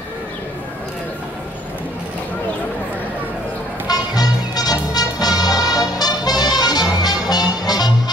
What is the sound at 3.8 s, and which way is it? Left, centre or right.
Music, left.